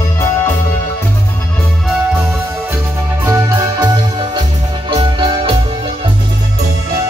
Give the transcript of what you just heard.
(no speech)